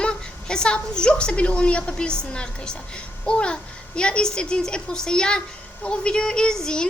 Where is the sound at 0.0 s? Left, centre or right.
Centre.